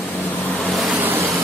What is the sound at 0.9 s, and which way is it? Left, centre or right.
Vehicle, right.